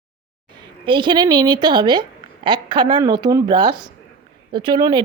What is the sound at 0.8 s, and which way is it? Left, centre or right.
A woman's voice, centre.